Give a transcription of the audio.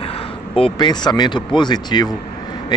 O pensamento positivo.